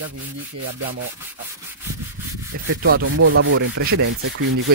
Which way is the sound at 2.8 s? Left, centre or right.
Right.